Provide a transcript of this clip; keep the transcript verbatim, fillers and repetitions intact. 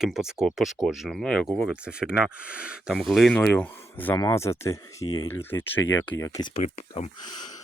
подско- пошкодженим. Ну, я говорю, це фігня, там глиною замазати і, чи є якісь при- там.